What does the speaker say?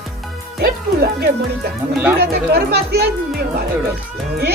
એટલું લાગે મણીતા. મને લાંબુ છે. ઘરમાં છે જ નહીં અમારે. ઉંદેડો.